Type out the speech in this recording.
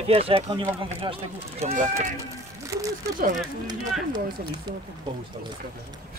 Wiesz, jak oni mogą wygrywać te główki ciągle. No to nie skaczemy, na pewno oni są niscy, no to pomóż tam.